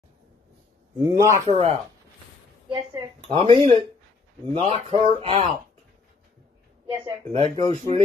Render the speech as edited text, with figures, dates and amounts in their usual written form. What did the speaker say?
Knock her out. Yes, sir. I mean it. Knock her out. Yes, sir. And that goes for